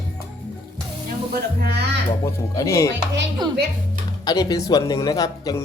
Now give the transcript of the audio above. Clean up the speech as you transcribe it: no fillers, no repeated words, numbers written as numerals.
ยังบ่เบิดหรอกค่ะ บอกว่าถูกอันนี้ หอยแครงอยู่เป็ด อันนี้เป็นส่วนหนึ่งนะครับยัง